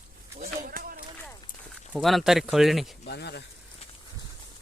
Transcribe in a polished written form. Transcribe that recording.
ಹೋಗೋಣಂತಾರಿ ಕಳ್ಳಿಣಿ.